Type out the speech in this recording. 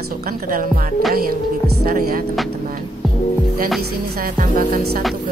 Masukkan ke dalam wadah yang lebih besar ya teman-teman. Dan di sini saya tambahkan 1